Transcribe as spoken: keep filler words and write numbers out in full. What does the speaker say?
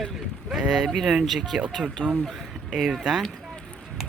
Ee, bir önceki oturduğum evden.